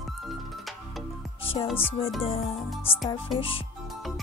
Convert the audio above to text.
Shells with the starfish.